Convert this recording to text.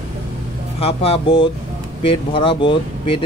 ফাঁপা বোধ, পেট ভরা বোধ, পেটে।